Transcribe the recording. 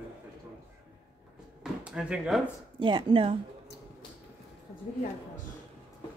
Anything else? Yeah, no.